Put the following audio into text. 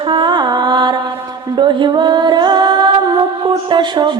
हार, डोहीवर मुकुट शोभे.